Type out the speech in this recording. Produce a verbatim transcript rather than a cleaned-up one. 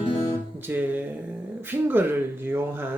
이제 finger를 이용한.